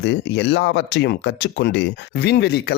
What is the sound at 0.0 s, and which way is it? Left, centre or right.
Speech, left.